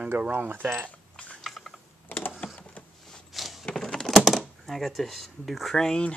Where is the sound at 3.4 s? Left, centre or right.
Centre.